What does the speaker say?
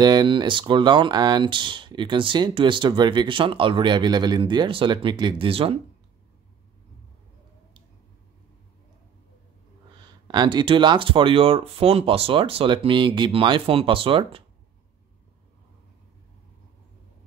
Then scroll down and you can see two-step verification already available in there. So let me click this one. And it will ask for your phone password. So let me give my phone password.